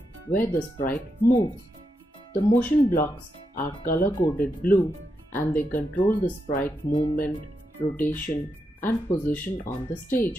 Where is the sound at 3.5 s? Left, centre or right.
Centre.